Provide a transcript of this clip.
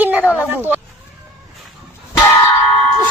কিনা দেওয়া লাগবো। কি।